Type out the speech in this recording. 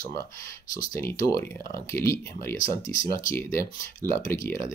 Insomma, sostenitori. Anche lì Maria Santissima chiede la preghiera.